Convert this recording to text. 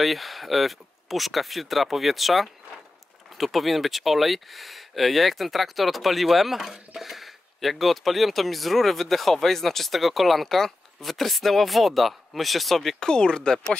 Puszka filtra powietrza. Tu powinien być olej. Ja jak ten traktor odpaliłem, jak go odpaliłem, to mi z rury wydechowej, znaczy z tego kolanka, wytrysnęła woda. Myślę sobie, kurde, po